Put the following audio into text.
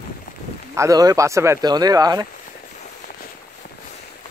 අද ඔය පස්ස පැත්ත හොඳේ වාහනේ.